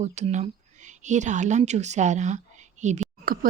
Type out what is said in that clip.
పోతున్నాం. ఈ రాళ్ళను చూసారా? ఇవి ఒక.